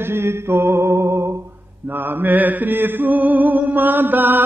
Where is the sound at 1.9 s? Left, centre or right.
Right.